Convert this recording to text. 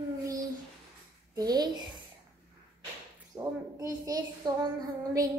Me this. This is Son Heung-min.